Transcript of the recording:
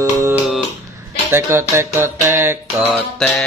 Teko teko teko.